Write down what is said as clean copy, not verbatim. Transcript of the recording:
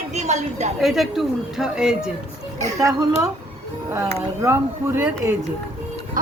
এটা একটু উল্টা, এই যে এটা হলো রংপুরের, এই যে।